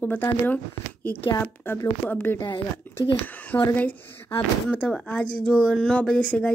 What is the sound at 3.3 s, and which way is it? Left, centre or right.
Speech, left.